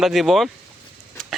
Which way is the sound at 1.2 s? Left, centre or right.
Centre.